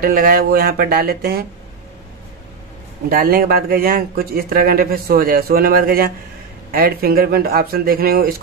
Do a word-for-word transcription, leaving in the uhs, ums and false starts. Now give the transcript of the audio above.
लगाया वो यहाँ पर डाल लेते हैं। डालने के बाद गाइस यहाँ कुछ इस तरह का इंटरफेस शो हो जाएगा। शो होने के बाद गाइस यहाँ add fingerprint option देखने को इसको।